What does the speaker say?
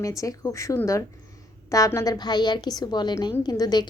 নেমেছে, খুব সুন্দর। তা আপনাদের ভাই আর কিছু বলে নাই, কিন্তু।